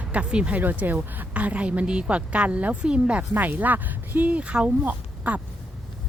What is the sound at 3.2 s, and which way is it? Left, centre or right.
A woman's voice, right.